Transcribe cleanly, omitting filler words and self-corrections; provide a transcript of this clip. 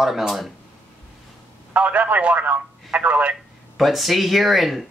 Watermelon. Oh, definitely watermelon. I can relate. But see here in